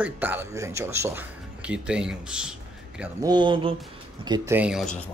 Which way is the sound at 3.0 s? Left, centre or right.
Centre.